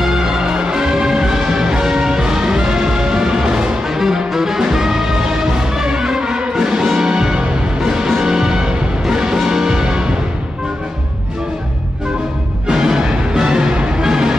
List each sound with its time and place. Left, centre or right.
0.1 s music: centre
12.6 s music: centre